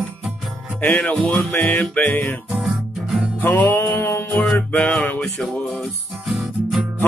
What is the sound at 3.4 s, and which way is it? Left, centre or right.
Music, left.